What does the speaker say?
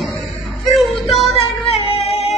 Fruto de